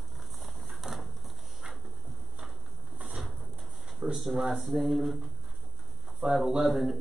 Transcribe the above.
First and last name, 511.